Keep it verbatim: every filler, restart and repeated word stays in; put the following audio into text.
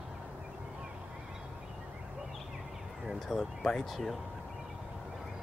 Until it bites you.